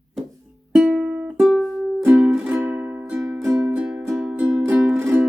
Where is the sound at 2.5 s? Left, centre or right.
Right.